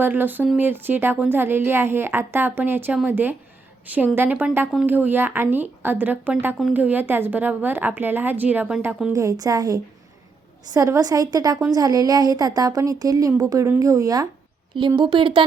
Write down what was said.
लसूण मिरची टाकून झालेली आहे. आता आपण याच्यामध्ये शेंगदाणे पण टाकून घेऊया आणि अद्रक पण टाकून घेऊया. त्याचबरोबर आपल्याला हा जिरा पण टाकून घ्यायचा आहे. सर्व साहित्य टाकून झालेले आहेत. आता आपण इथे लिंबू पिळून घेऊया. लिंबू पिळताना.